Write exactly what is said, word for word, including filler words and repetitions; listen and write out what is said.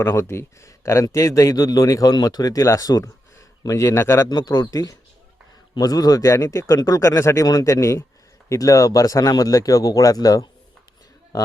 होती, कारण तेच दही, दूध, लोणी खाऊन मथुरेतील आसूर म्हणजे नकारात्मक प्रवृत्ती मजबूत होते आणि ते कंट्रोल करण्यासाठी म्हणून त्यांनी इथलं बरसानामधलं किंवा गोकुळातलं.